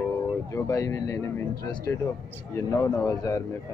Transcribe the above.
जो भाई भी लेने में इंटरेस्टेड हो, ये 9-9 हज़ार में।